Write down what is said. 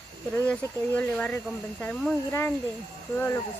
Pero yo sé que Dios le va a recompensar muy grande todo lo que